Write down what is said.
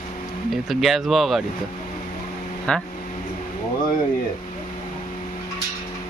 এই তো গ্যাস বাওয়া গাড়ি তো। হ্যাঁ। ও ইয়ে।